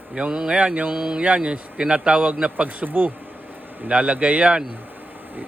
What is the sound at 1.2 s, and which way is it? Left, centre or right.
A man's voice, right.